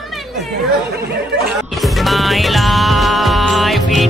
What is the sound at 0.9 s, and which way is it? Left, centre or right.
Speech, right.